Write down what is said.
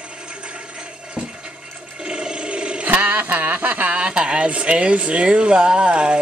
Ha ha ha ha, serves you right.